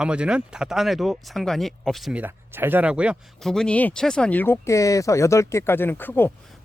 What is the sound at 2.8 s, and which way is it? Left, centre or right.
Speech, right.